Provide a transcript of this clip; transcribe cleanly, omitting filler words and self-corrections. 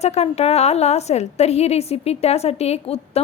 कंटाळा आला असेल तर ही रेसिपी त्यासाठी एक उत्तम.